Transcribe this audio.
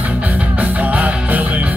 I felt him.